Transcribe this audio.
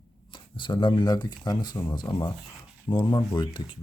Mesela lamellerde iki tane sığmaz ama normal boyuttaki.